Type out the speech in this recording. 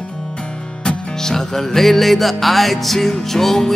伤痕累累的爱情终。